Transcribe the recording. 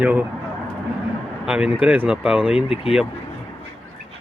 Нього. А він гриз, напевно, індики є.